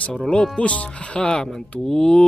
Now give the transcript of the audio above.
Saurolophus. Haha, mantul.